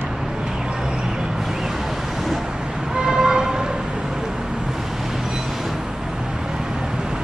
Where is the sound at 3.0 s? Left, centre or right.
Centre.